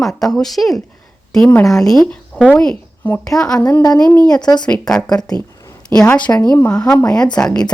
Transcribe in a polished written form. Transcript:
माता होशील? ती म्हणाली, होय, मोठ्या आनंदाने मी याचा स्वीकार करते. या क्षणी महामाया जागी.